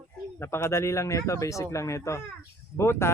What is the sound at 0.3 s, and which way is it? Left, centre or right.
Speech, left.